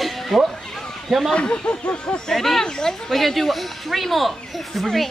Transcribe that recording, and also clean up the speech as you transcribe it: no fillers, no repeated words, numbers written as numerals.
What? Come on. Ready? We're going to do 3 more.